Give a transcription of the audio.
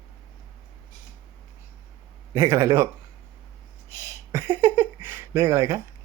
เลขอะไรลูก เลขอะไรคะ?